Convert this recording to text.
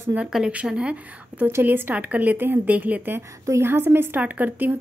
सुंदर कलेक्शन है। तो चलिए स्टार्ट कर लेते हैं, देख लेते हैं। तो यहाँ से मैं स्टार्ट करती हूँ।